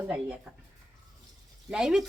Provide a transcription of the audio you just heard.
കഴുകിയേക്കാം. Live.